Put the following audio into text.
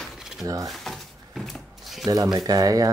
Rồi, đây là mấy cái.